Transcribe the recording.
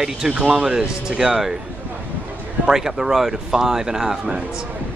82 kilometres to go. Break up the road at 5.5 minutes.